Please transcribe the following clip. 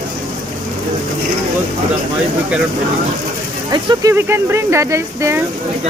Because the five we cannot finish. It's okay, we can bring. Dada is there.